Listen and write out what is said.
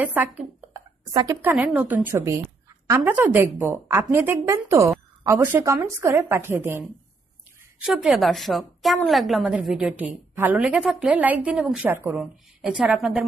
সাকিব খানের নতুন ছবি। আমরা তো দেখব, আপনি দেখবেন তো? অবশ্যই কমেন্টস করে পাঠিয়ে দিন। সুপ্রিয় দর্শক, কেমন লাগলো আমাদের ভিডিওটি? ভালো লেগে থাকলে লাইক দিন এবং শেয়ার করুন। এছাড়া আপনাদের